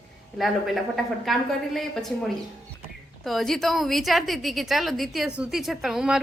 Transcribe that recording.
એટલે હાલો, પહેલાં ફટાફટ કામ કરી લઈએ, પછી મળીએ. તો હજી તો હું વિચારતી હતી કે ચાલો, દ્વિતીય સુધી છે તો હું મારું.